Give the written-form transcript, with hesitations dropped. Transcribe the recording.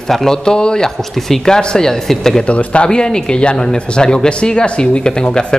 Todo y a justificarse y a decirte que todo está bien y que ya no es necesario que sigas y uy, que tengo que hacer.